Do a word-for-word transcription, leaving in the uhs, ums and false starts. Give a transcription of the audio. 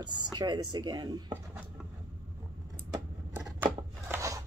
Let's try this again.